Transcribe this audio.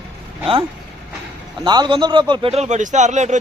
400 రూపాయలు పెట్రోల్ పడిస్తే అర లీటర్.